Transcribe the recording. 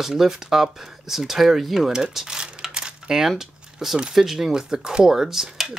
Just lift up this entire unit and some fidgeting with the cords.